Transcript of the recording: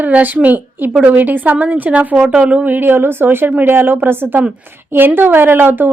రష్మి. ఇప్పుడు వీటికి సంబంధించిన ఫోటోలు, వీడియోలు సోషల్ మీడియాలో ప్రస్తుతం ఎంతో వైరల్ అవుతూ.